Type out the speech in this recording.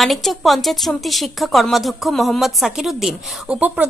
মানিকচক পঞ্চায়েত সমিতির শিক্ষা কর্মাধ্যক্ষ মোহাম্মদ সাকির উদ্দিন, উপপ্রধান।